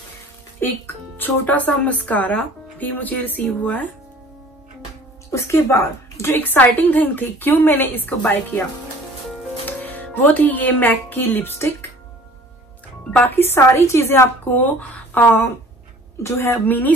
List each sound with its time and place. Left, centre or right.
0.6 s speech: left
5.3 s speech: left
6.3 s a woman's voice: left
9.7 s speech: left
13.3 s a woman's voice: left
13.6 s a woman's voice: left
14.0 s a woman's voice: left